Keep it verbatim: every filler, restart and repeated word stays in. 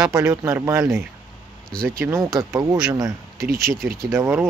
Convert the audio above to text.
Полет нормальный. Затянул, как положено, три четверти до ворот.